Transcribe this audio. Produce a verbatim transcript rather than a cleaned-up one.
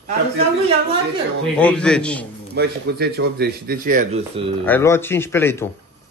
A lăsat lui, a luat el. optzeci. Băi, și cu zece optzeci. Și de ce ai adus? Ai luat cincisprezece lei tu.